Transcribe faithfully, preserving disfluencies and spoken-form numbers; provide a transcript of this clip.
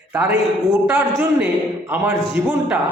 তার এই ওটার জন্যে আমার জীবনটা।